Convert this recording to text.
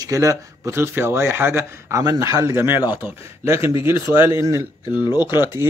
مشكلة بتطفي أو اي حاجة، عملنا حل جميع الاعطال. لكن بيجي لي سؤال ان الاوكرا تقيل.